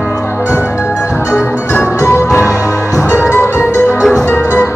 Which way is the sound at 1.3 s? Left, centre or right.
Left.